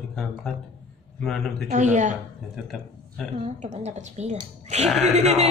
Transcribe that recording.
3, 4, 5, 6, 7, Oh, iya. 8. Ya tetap. Cuma dapat 9.